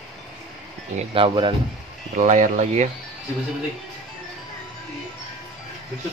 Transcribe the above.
Kita berlayar lagi ya.